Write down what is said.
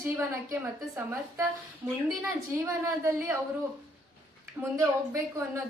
ಜೀವನಕ್ಕೆ ಮತ್ತು ಸಮರ್ಥ ಮುಂದಿನ ಜೀವನದಲ್ಲಿ ಅವರು ಮುಂದೆ ಹೋಗ್ಬೇಕು ಅನ್ನೋ.